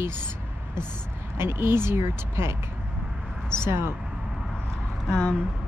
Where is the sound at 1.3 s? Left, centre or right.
Right.